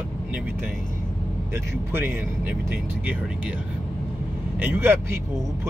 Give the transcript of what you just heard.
And everything that you put in and everything to get her the gift. And you got people who put